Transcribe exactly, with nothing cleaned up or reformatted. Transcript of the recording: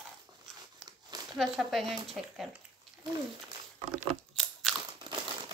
Rasa pengen ceker. Hmm.